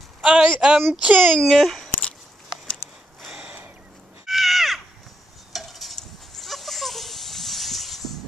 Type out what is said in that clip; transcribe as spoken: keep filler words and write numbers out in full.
I am king!